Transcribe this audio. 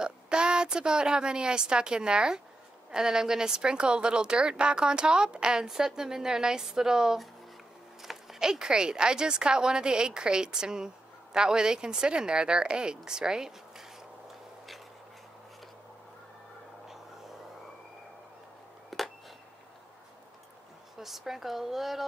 That's about how many I stuck in there. And then I'm going to sprinkle a little dirt back on top and set them in their nice little egg crate. I just cut one of the egg crates and that way they can sit in there. They're eggs, right? So sprinkle a little